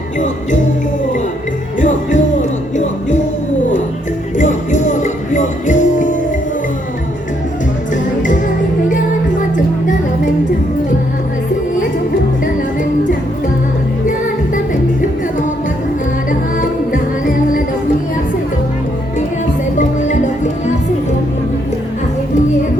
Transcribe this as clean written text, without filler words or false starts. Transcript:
ยวกยวกยวกยวกยวกยวกยวกยวกยวกยวก ชายเอ้ยก็ย้านว่าจนเด้อละแม่นจังว่าสีชมพูเด้อละแม่นจังว่าย้านแต่เป็นคือกระบอกปัญหาดำหน้าแล้วและดอกเยียบใส่ตรงเยียบใส่ตรงและดอกเยียบใส่ตรง ไอพี่